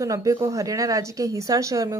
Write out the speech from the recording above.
को हरियाणा राज्य के हिसार शहर में।